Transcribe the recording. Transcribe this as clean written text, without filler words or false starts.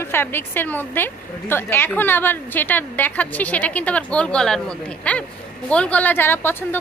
ফ্যাব্রিক্সের মধ্যে। তো এখন আবার যেটা দেখাচ্ছি সেটা কিন্তু আবার গোল গলার মধ্যে। হ্যাঁ, গোল গলা যারা পছন্দ।